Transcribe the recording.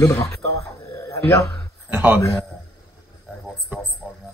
Drakta i helga? Ja, det er et godt spørsmål. Men